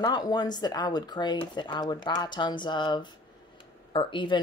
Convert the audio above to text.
Not ones that I would crave, that I would buy tons of, or even